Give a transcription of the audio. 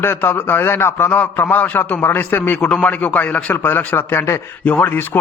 ఏదైనా ప్రమాదవశాత్తు మరణిస్తే మీ కుటుంబానికి ఒక 5 లక్షలు 10 లక్షలు వస్తాయి అంటే ఎవరు తీసుకో.